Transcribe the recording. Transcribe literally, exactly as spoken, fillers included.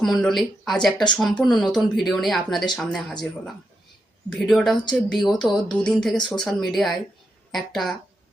মণ্ডলী, আজ একটা সম্পূর্ণ নতুন ভিডিও নিয়ে আপনাদের সামনে হাজির হলাম। ভিডিওটা হচ্ছে, বিগত দুদিন থেকে সোশ্যাল মিডিয়ায় একটা